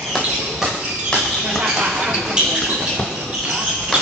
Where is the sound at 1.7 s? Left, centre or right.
Centre.